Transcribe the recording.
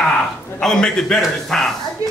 I'm gonna make it better this time.